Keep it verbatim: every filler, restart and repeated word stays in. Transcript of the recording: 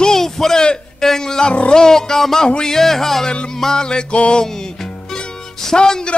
Sufre en la roca más vieja del malecón. Sangre.